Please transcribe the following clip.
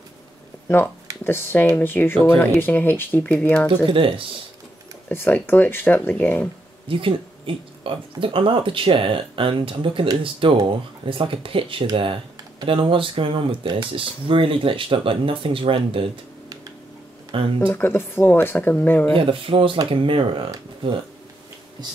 Not the same as usual. We're not using a HD PVR. Look at this. It's like glitched up the game. You can... Look, I'm out the chair and I'm looking at this door and it's like a picture there. I don't know what's going on with this. It's really glitched up, like nothing's rendered. And look at the floor, it's like a mirror. Yeah, the floor's like a mirror, but it's